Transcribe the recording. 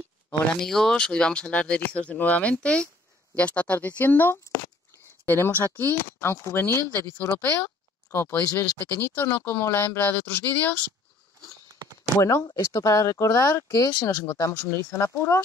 Hola amigos, hoy vamos a hablar de erizos de nuevamente. Ya está atardeciendo. Tenemos aquí a un juvenil de erizo europeo. Como podéis ver es pequeñito, no como la hembra de otros vídeos. Bueno, esto para recordar que si nos encontramos un erizo en apuros,